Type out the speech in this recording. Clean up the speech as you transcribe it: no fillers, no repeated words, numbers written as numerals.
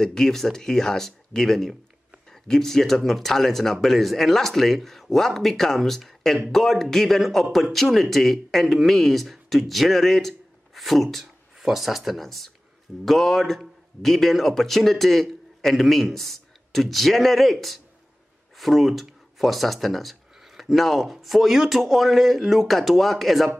The gifts that He has given you. Gifts here talking of talents and abilities. And lastly, work becomes a God-given opportunity and means to generate fruit for sustenance. God-given opportunity and means to generate fruit for sustenance. Now, for you to only look at work as a